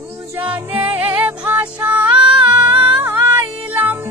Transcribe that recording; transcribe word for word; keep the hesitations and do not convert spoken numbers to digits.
জানে ভাসাইলাম।